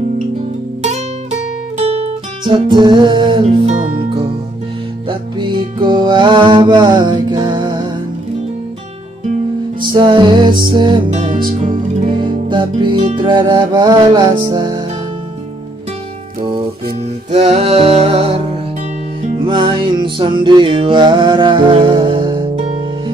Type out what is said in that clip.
Sa telepon ko, tapi ko abaikan. Sa SMS ko, tapi tiada balasan. Ko pintar main sandiwara.